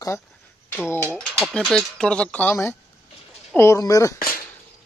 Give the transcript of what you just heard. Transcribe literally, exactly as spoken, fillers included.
तो अपने पे थोड़ा सा काम है और मेरे।